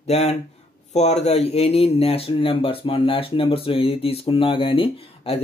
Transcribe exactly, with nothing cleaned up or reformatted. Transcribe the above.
Then for the any natural numbers, మన natural నెంబర్స్లో ఏది తీసుకున్నా కానీ అది.